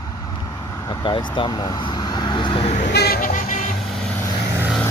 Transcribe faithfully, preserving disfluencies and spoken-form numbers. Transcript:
Acá estamos. Aquí está.